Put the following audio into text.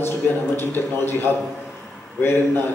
To be an emerging technology hub, wherein